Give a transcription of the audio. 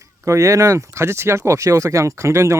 얘는 가지치기 할 거 없이 여기서 그냥 강전정.